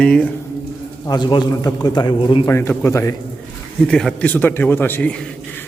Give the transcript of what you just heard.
आजूबाजून टपकत आहे, वरून पाणी टपकत आहे. इथे हत्तीसुद्धा ठेवत अशी.